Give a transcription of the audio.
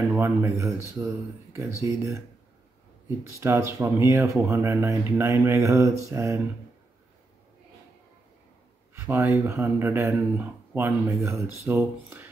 1 megahertz. So you can see it starts from here, 499 megahertz and 501 megahertz. So